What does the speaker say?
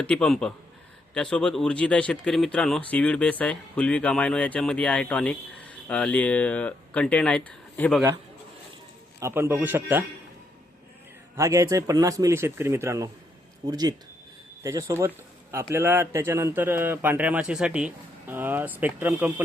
प्रतिपंप. त्यासोबत ऊर्जित आहे शेतकरी मित्रांनो, सीवीड बेस आहे, फुलविक अमायनो याच्यामध्ये आहे, टॉनिक कंटेन आहेत. हे बघा, आपण बघू शकता. हा घ्यायचा आहे 50 मिली शेतकरी मित्रांनो ऊर्जित. त्याच्यासोबत आपल्याला त्याच्यानंतर पांढऱ्या माशीसाठी स्पेक्ट्रम कंपनी.